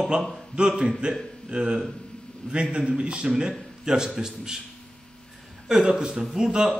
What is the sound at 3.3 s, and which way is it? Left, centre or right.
Speech, right.